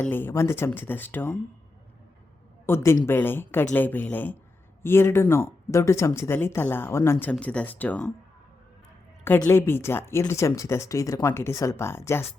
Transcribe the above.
ಅಲ್ಲಿ 1 ಚಮಚದಷ್ಟು ಉದ್ದಿನಬೇಳೆ, ಕಡಲೆಬೇಳೆ ಎರಡೂ ದೊಡ್ಡ ಚಮಚದಲ್ಲಿ ತಲಾ ಒಂದೊಂದು ಚಮಚದಷ್ಟು, ಕಡಲೆ ಬೀಜ 2 ಚಮಚದಷ್ಟು. ಇದರ ಕ್ವಾಂಟಿಟಿ ಸ್ವಲ್ಪ ಜಾಸ್ತಿ.